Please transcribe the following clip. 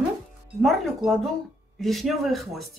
В марлю кладу вишневые хвостики.